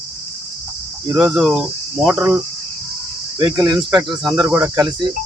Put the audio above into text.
ఈరోజు motor vehicle inspectors అందరూ కూడా కలిసి.